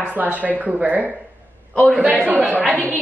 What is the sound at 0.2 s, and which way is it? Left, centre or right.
Speech, right.